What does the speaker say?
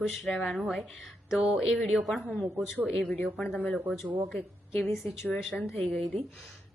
ખુશ રહેવાનું હોય. તો એ વિડીયો પણ હું મૂકું છું, એ વિડીયો પણ તમે લોકો જુઓ કે કેવી સિચ્યુએશન થઈ ગઈ હતી.